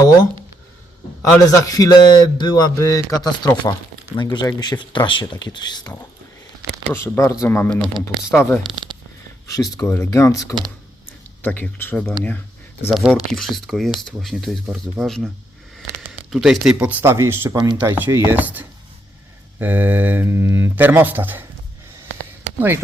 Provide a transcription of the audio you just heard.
Ale za chwilę byłaby katastrofa. Najgorzej, jakby się w trasie takie coś stało. Proszę bardzo, mamy nową podstawę. Wszystko elegancko, tak jak trzeba, nie? Zaworki, wszystko jest, właśnie to jest bardzo ważne. Tutaj w tej podstawie jeszcze pamiętajcie, jest termostat. No i